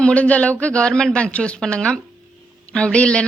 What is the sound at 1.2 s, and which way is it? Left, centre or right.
A woman's voice, left.